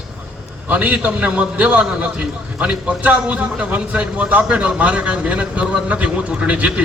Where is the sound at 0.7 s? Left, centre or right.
Right.